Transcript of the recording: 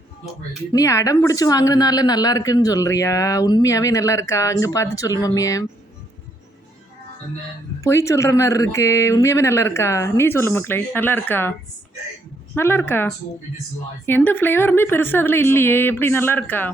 நீ அடம் பிடிச்சி வாங்குனதுனால நல்லா இருக்குன்னு சொல்றியா? உண்மையாகவே நல்லா இருக்கா? இங்கே பார்த்து சொல்லு மம்மியே. பொய் சொல்கிற மாதிரி இருக்கே. உண்மையாகவே நல்லா இருக்கா? நீ சொல்லு மக்களே, நல்லா இருக்கா? நல்லா இருக்கா? எந்த ஃப்ளேவருமே பெருசாக அதில் இல்லையே, எப்படி நல்லா இருக்கா?